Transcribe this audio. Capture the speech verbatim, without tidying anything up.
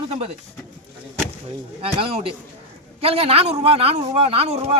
நூற்றம்பது. ஆ, கலங்க ஊட்டி கேளுங்க. நானூறுரூவா, நானூறுரூவா, நானூறுரூவா.